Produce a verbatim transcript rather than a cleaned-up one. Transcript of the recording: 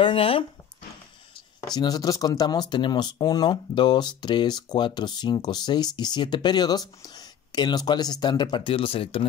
Si nosotros contamos, tenemos uno, dos, tres, cuatro, cinco, seis y siete periodos en los cuales están repartidos los electrones.